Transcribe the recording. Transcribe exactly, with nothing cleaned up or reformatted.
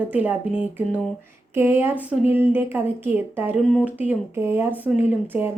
അഭിനയിക്കുന്നു. K. R. സുനിലിന്റെ കഥയ്ക്ക് Tarun മൂർത്തിയും K. R. സുനിലും ചേർന്നാണ്.